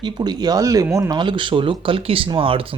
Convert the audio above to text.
ఇప్పుడు ఈ హాల్లో ఏమో 4 షోలు కల్కి సినిమా ఆడుతుంది.